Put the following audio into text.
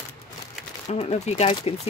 I don't know if you guys can see.